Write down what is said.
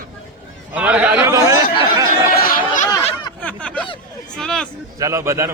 અમારે ગાડીઓ ગમે છે? સરસ. ચાલો, બધાને.